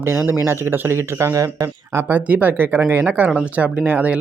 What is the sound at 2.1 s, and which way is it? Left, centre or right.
Speech, right.